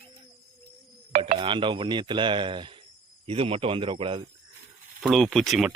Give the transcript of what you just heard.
But ஆண்டவன் புண்ணியத்தில் இது மட்டும் வந்துடக்கூடாது, புழு பூச்சி மட்டும்.